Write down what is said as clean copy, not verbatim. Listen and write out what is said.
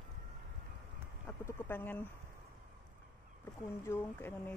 Aku tuh kepengen berkunjung ke Indonesia.